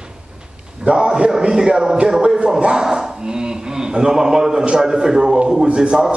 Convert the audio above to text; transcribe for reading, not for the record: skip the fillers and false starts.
God help me to get away from that. I know my mother done tried to figure out, well, who is this? I'll